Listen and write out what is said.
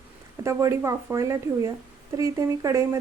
आता वडी वाफवायला ठेवूया. तर इथे मी कढईमध्ये